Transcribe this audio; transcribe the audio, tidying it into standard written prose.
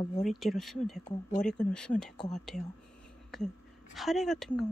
머리띠로 쓰면 되고 머리끈으로 쓰면 될 것 같아요. 그 하레 같은 경우.